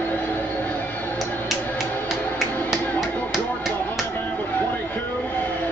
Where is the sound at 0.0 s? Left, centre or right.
Left.